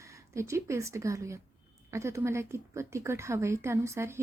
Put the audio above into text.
त्याची पेस्ट घालूयात. आता तुम्हाला कितपत तिखट हवं आहे त्यानुसार.